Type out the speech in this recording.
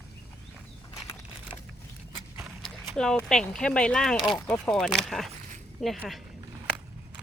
เราแต่งแค่ใบล่างออกก็พอนะคะ เนี่ยค่ะ